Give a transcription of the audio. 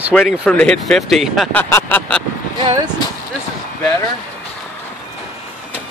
Just waiting for him to hit 50. Yeah, this is better.